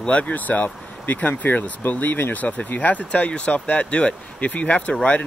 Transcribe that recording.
Love yourself, become fearless, believe in yourself. If you have to tell yourself that, do it. If you have to write